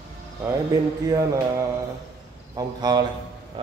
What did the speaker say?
Đấy, bên kia là phòng thờ này.